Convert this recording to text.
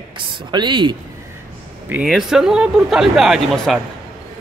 Olha aí. Pensa numa brutalidade, moçada.